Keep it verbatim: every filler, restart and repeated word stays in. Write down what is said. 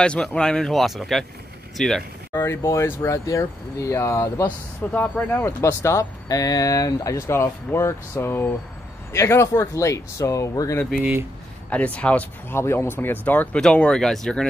Guys, when, when I'm in Tsawwassen, okay? See you there. Alrighty, boys, we're at the air, the uh, the bus stop right now. We're at the bus stop, and I just got off work, so yeah, I got off work late, so we're gonna be at his house probably almost when it gets dark. But don't worry, guys, you're gonna.